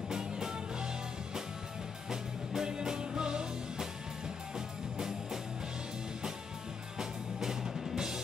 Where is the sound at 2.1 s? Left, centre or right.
Centre.